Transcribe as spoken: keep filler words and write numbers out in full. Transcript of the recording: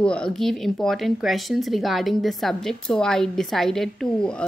uh, give important questions regarding this subject, so I decided to uh,